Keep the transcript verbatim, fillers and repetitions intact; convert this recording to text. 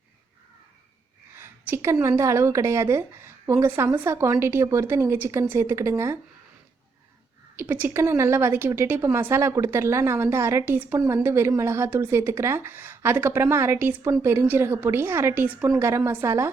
Chicken வந்து அளவு கிடையாது, உங்கள் சமோசா குவான்டிட்டியை பொறுத்து நீங்கள் சிக்கன் சேர்த்துக்கிடுங்க. இப்போ சிக்கனை நல்லா வதக்கி விட்டுட்டு இப்போ மசாலா கொடுத்துடலாம். நான் வந்து அரை டீஸ்பூன் வந்து வெறும் மிளகாத்தூள் சேர்த்துக்கிறேன். அதுக்கப்புறமா அரை டீஸ்பூன் பெருஞ்சீரக பொடி, அரை டீஸ்பூன் கரம் மசாலா.